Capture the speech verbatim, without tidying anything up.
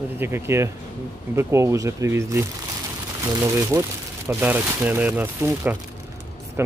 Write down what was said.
Смотрите, какие быков уже привезли на Новый год. Подарочная, наверное, сумка. С